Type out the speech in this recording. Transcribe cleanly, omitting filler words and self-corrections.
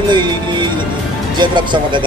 ಈ ಜಿಯೋಗ್ರಫಿ.